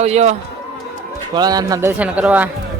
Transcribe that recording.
આવજો ભોળાનાથના દર્શન કરવા.